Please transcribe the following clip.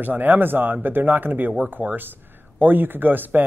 on Amazon, but they're not going to be a workhorse. Or you could go spend